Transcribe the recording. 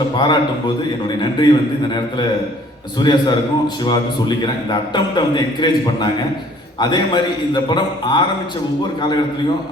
பாராட்டும் போது என்னுடைய நன்றி வந்து இந்த நேரத்தில் சூர்யா சாருக்கும் சிவாவுக்கும் சொல்லிக்கிறேன். இந்த அட்டம்ப்டை வந்து என்கரேஜ் பண்ணாங்க. அதே மாதிரி இந்த படம் ஆரம்பித்த ஒவ்வொரு காலகட்டத்திலையும்.